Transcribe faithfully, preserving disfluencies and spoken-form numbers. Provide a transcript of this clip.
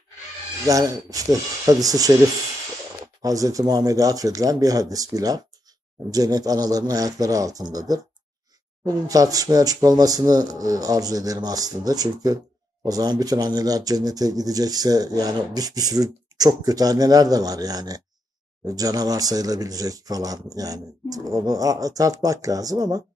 Yani işte hadisi şerif Hazreti Muhammed'e atfedilen bir hadis, bir laf. Cennet anaların ayakları altındadır. Bunun tartışmaya açık olmasını arzu ederim aslında. Çünkü o zaman bütün anneler cennete gidecekse yani bir, bir sürü çok kötü anneler de var yani. Canavar sayılabilecek falan yani. Onu tartmak lazım ama.